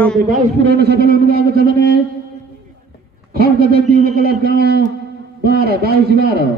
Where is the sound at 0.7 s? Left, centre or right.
Right.